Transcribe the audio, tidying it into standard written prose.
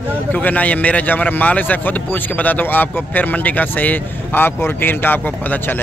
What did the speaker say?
क्योंकि ना ये मेरे जानवर, मालिक से खुद पूछ के बताता हूँ आपको, फिर मंडी का सही आपको रूटीन का आपको पता चले।